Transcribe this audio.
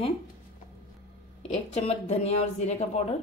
1 चम्मच धनिया और जीरे का पाउडर।